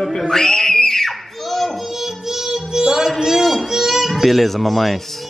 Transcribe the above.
Beleza, mamães.